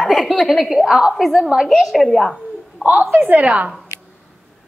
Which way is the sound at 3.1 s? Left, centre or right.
Right.